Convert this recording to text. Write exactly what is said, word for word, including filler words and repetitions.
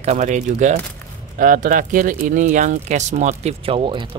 Kamarnya juga. Uh, terakhir ini yang case motif cowok ya.